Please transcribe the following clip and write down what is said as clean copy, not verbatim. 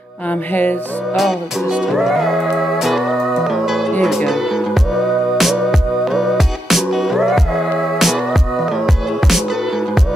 Has, oh, it's just, there we go.